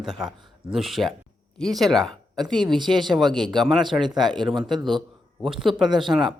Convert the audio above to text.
ದೃಶ್ಯ. ಈ ಸಲ ಅತಿ ವಿಶೇಷವಾಗಿ ಗಮನ ಸೆಳೀತಾ ಇರುವಂಥದ್ದು ವಸ್ತು ಪ್ರದರ್ಶನ.